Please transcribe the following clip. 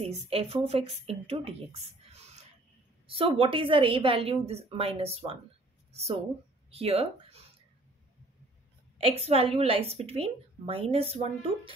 Is f of x into dx. So what is our a value? This minus 1. So here x value lies between minus 1 to